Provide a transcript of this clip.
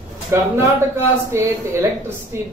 Karnataka State Electricity.